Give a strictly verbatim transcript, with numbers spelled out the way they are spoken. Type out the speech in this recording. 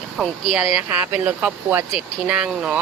ของเกียร์เลยนะคะ เป็นรถครอบครัว เจ็ด ที่นั่งเนาะ